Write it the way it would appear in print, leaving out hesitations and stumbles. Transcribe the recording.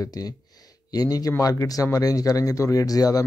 देती है। ये नहीं कि मार्केट से हम अरेंज करेंगे तो रेट ज़्यादा।